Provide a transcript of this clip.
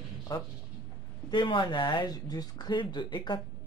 Hop. Témoignage du scribe de.